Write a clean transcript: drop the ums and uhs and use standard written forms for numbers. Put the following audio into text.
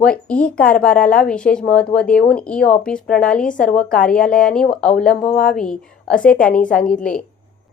व ई कारभाराला विशेष महत्त्व देऊन ई ऑफिस प्रणाली सर्व कार्यालयांनी अवलंबवावी, असे त्यांनी सांगितले.